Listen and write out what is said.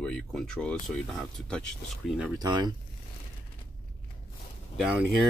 Where you control it so you don't have to touch the screen every time. Down here.